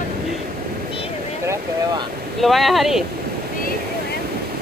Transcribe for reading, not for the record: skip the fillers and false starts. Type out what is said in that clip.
¿Crees que se va? ¿Lo van a dejar ir? Sí.